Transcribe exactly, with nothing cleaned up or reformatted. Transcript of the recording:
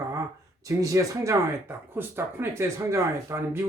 증시에 상장하겠다, 코스닥 코넥스에 상장하겠다, 아니면 미국.